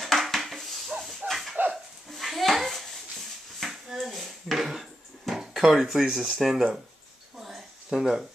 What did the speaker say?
Cody, please just stand up. Why? Stand up.